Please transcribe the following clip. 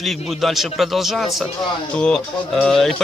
Конфликт будет дальше продолжаться, то и